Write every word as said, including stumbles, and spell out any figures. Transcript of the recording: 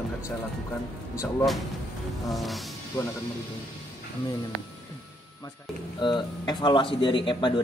Akan saya lakukan, insya Allah uh, Tuhan akan meridhoi. Amin, amin. Mas, uh, evaluasi dari E P A.